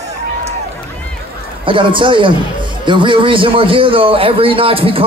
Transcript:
I gotta tell you, the real reason we're here though, every night we come.